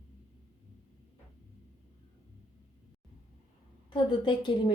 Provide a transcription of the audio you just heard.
Tadı tek kelime.